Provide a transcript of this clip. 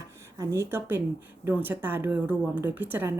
อันนี้ก็เป็นดวงชะตาโดยรวมโดยพิจารณา